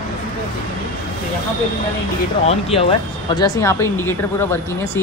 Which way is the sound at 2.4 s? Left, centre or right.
Centre.